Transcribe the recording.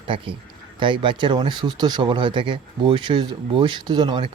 থাকে। তাই বাচ্চারা অনেক সুস্থ সবল হয়ে থাকে, ভবিষ্যতের জন্য অনেক।